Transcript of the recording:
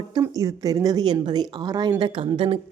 மட்டும் இது தெரிந்தது என்பதை ஆராய்ந்த கந்தனுக்கு.